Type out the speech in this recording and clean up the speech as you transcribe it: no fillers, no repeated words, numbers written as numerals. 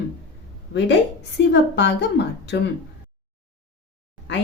விடை சிவப்பாக மாற்றும்.